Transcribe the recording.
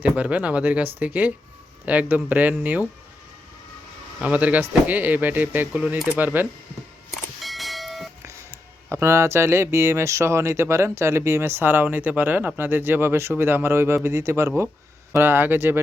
পারবেন আমাদের কাছ থেকে, একদম ব্র্যান্ড নিউ। আমাদের কাছ থেকে এই ব্যাটারি প্যাকগুলো নিতে পারবেন। আপনারা চাইলে বিএমএস সহ নিতে পারেন, চাইলে বিএমএস ছাড়াও নিতে পারেন। আপনাদের যেভাবে সুবিধা আমরা ওইভাবে দিতে পারবো। আমরা আগে যে